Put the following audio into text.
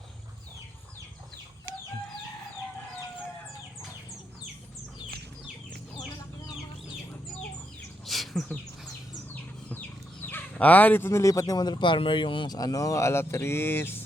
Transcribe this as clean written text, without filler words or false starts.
Ah, dito nilipat ni Wonder Farmer yung ano, alatris.